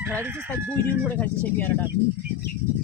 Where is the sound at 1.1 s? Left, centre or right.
Left.